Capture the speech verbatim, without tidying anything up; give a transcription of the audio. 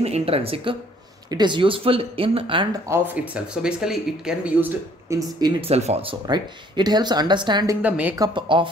Intrinsic. It is useful in and of itself. So basically it can be used in, in itself also, right? It helps understanding the makeup of.